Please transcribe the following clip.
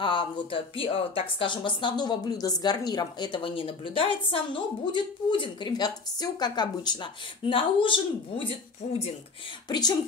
Вот, так скажем, основного блюда с гарниром этого не наблюдается, но будет пудинг, ребят, все как обычно. На ужин будет пудинг. Причем